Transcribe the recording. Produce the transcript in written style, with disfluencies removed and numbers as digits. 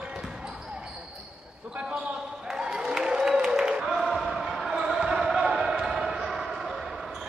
Super pomoc!